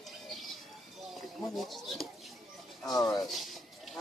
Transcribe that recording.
Come on. All right.